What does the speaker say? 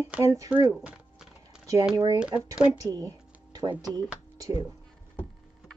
and through January of 2022.